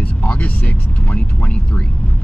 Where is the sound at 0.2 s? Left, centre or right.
Left.